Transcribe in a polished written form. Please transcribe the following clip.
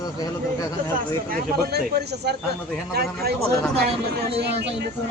ह्याला तर काय सांगणार, एक बघतंय. सांगणार तर ह्यांना तर सांगणार, तुम्हाला तर सांगणार. सांगितलं.